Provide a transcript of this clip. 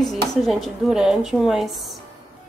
Isso, gente, durante umas